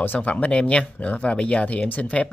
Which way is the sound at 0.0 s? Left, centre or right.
Left.